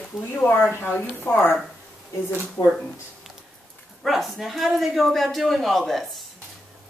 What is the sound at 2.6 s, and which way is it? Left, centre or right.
Speech, left.